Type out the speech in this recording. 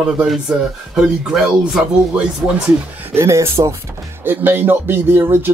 One of those holy grails I've always wanted in airsoft. It may not be the original.